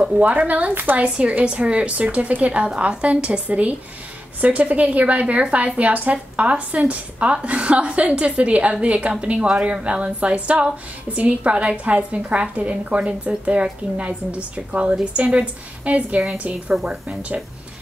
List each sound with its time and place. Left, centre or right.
0.2 s a woman's voice: right
1.0 s a woman's voice: right